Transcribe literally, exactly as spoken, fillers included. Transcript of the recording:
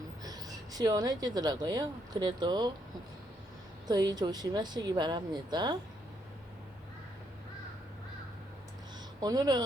시원해지더라고요. 그래도 더위 조심하시기 바랍니다. 오늘은.